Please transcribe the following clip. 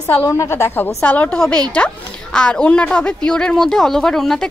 সালোয়ারটা দেখাবো। সালোয়ারটা হবে এইটা, আর ওড়নাটা হবে পিওরের মধ্যে, অল ওভার ওড়নাতে।